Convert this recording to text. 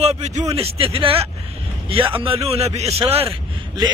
وبدون استثناء يعملون بإصرار.